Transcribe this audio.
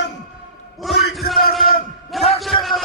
Bu iktidardan gerçek.